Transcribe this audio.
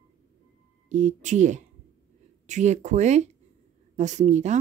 이 뒤에 코에 넣습니다.